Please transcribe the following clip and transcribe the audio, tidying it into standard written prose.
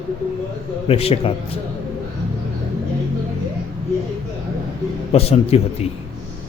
प्रेक्षकात पसंती होती.